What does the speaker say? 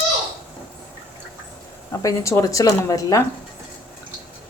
അപ്പോൾ ഇനി ചൊറിച്ചിലൊന്നും വരില്ല.